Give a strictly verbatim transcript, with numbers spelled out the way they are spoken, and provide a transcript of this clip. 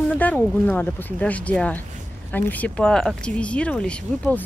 На дорогу надо после дождя. Они все поактивизировались, выползли.